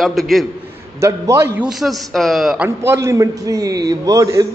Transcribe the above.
Have to give. That boy uses unparliamentary word.